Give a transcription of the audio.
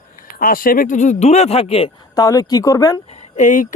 আর সে ব্যক্তি যদি দূরে থাকে তাহলে কি করবেন, এই